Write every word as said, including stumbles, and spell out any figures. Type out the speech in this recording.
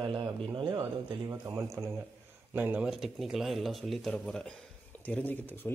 அப்படின்னாலே அதுவும் தெளிவாக கமெண்ட் பண்ணுங்கள். நான் இந்த மாதிரி டெக்னிக்கலாக எல்லாம் சொல்லித்தர போகிறேன். தெரிஞ்சுக்கிறதுக்கு சொல்லி.